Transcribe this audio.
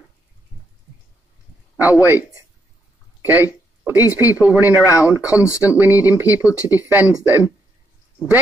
I'll wait. Okay? But these people running around constantly needing people to defend them,